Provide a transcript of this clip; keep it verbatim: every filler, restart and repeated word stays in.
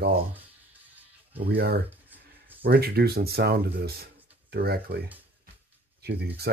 All. We are, we're introducing sound to this directly through the